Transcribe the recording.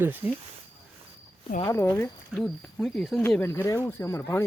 છે. તો હાલો હવે દૂધ મૂકી સંજયભાઈ ઘરે આવ્યું છે અમારે ભાણી.